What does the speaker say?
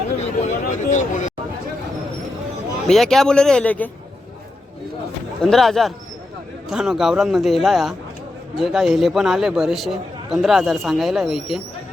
भैया, क्या बोले रे हेले के? 15,000. मित्रांनो, गावरानमध्ये हेला या जे काय हेले पण आले बरेचसे. 15,000 सांगायला आहे के.